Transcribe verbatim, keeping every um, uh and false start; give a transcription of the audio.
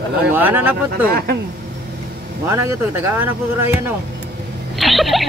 Wala na po to. Wala na to, tagaan na po Ryan oh.